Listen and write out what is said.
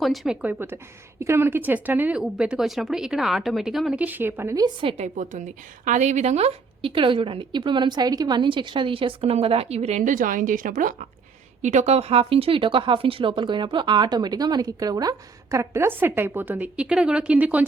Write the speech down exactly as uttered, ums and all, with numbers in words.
కొంచెం ఎక్కువైపోతుంది. ఇక్కడ మనకి చెస్ట్ అనేది ఉబ్బెత్తుకు వచ్చినప్పుడు ఇక్కడ ఆటోమేటిక్గా మనకి షేప్ అనేది సెట్ అయిపోతుంది. అదేవిధంగా ఇక్కడ చూడండి, ఇప్పుడు మనం సైడ్కి one inch extra తీసేసుకున్నాం కదా, ఇవి రెండు జాయిన్ చేసినప్పుడు ఇటొక హాఫ్ ఇంచు ఇటొక హాఫ్ ఇంచ్ లోపలికి పోయినప్పుడు ఆటోమేటిక్గా మనకి ఇక్కడ కూడా కరెక్ట్గా సెట్ అయిపోతుంది. ఇక్కడ కూడా కింది కొంచెం.